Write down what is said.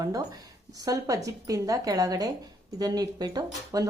ಸ್ವಲ್ಪ ಜಿಪ್ಪಿಂದ ಕೆಳಗಡೆ ಇದನ್ನು ಇಟ್ಬಿಟ್ಟು ಒಂದು.